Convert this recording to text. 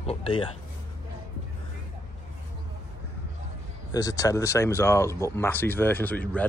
Look, dear. There's a tedder the same as ours, but Massey's version, so it's red.